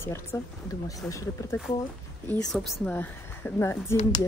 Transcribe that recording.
Сердца. Думаю, слышали про такого. И, собственно, на деньги.